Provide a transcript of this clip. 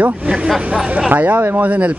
Allá vemos en el